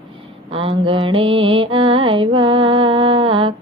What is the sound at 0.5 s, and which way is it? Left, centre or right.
Mantra, right.